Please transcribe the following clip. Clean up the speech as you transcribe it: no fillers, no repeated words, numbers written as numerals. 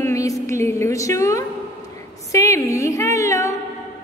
Miss લીલુ છું. Say me hello.